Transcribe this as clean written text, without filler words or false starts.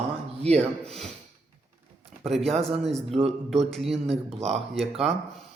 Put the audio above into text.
Є прив'язаність до тлінних благ, яка